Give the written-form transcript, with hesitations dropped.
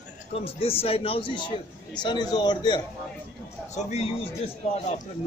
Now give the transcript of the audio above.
Comes this side now, see, sun is over there. So we use this part after.